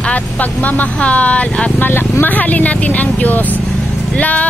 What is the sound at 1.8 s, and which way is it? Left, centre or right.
Speech, left.